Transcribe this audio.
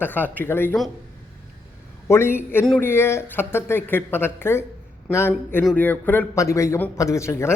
காட்சிகளையும் ஒளி என்னுடைய சத்தத்தை கேட்பதற்கு நான் என்னுடைய குரல் பதிவையும் பதிவு செய்கிறேன்.